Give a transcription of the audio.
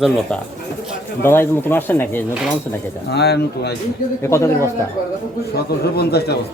লতা দাদা, এটা নতুন আসছেন নাকি? নতুন আনছেন নাকি এটা? হ্যাঁ, নতুন আছে। এ কত করে বস্তা? 1750 টাকা।